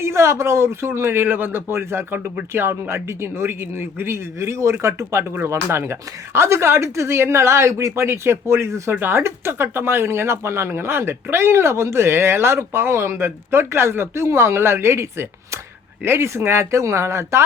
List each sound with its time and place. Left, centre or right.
0.0 s speech: right
8.0 s speech: right